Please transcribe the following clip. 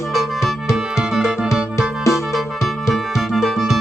(no speech)